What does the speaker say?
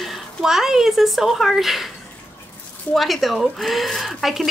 Why is this so hard? Why though? I can